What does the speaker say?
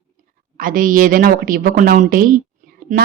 అదే ఏదైనా ఒకటి ఇవ్వకుండా ఉంటే.